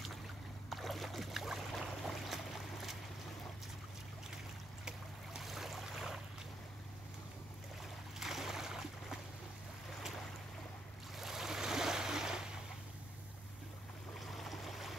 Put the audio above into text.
(no speech)